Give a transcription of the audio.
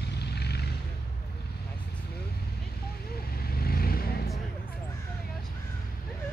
Nice and smooth.